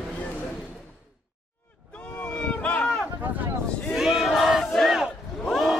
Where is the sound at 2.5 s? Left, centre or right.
Left.